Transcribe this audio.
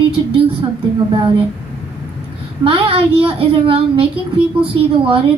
To do something about it. My idea is around making people see the water.